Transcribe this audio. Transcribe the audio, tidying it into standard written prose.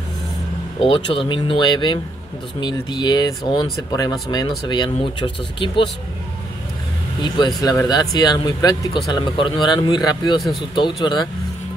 2008, 2009, 2010, 11, por ahí más o menos se veían mucho estos equipos. Y pues la verdad sí eran muy prácticos, a lo mejor no eran muy rápidos en su touch, ¿verdad?